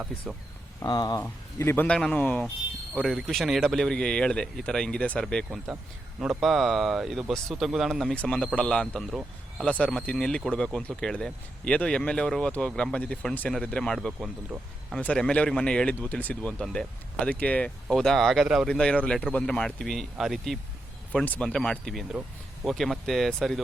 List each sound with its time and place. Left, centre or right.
0.8 s speech: left
1.2 s a man's voice: left
1.9 s a man's voice: centre
3.0 s a man's voice: centre
5.7 s speech: centre
8.1 s a man's voice: centre
14.5 s speech: right
15.0 s a man's voice: centre
17.9 s speech: centre
18.7 s a man's voice: centre
21.2 s a man's voice: centre